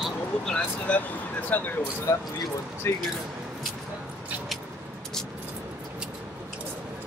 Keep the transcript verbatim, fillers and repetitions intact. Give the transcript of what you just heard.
我我本来是 level 一的，上个月我是 level 一，我这个月。